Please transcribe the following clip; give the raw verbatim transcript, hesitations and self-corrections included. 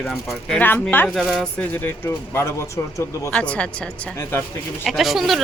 Romper. Romper. যারা আছে, যেটা একটু বারো বছর, চোদ্দ বছর। আচ্ছা আচ্ছা আচ্ছা হ্যাঁ, তার থেকে বেশি। একটা সুন্দর।